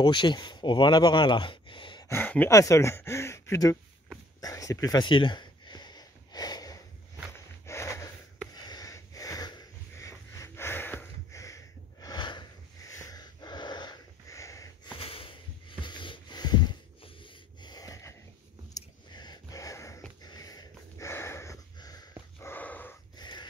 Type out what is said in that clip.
Rocher, on va en avoir un là. Mais un seul, plus deux. C'est plus facile.